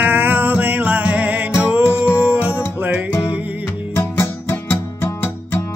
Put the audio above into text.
South ain't like no other place.